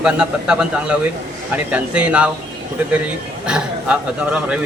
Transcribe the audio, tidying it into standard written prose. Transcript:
लोकांना पत्ता पण चांगला होईल आणि त्यांचंही नाव कुठेतरी अजरामर राहील.